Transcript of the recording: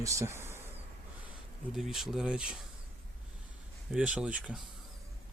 Місце. Люди вішали речі. Вішалочка.